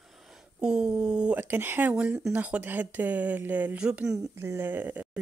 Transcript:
وكنحاول ناخذ هاد الجبن.